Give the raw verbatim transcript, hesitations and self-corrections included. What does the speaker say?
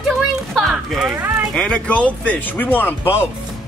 Doink pop. Okay. All right. And a goldfish. We want them both.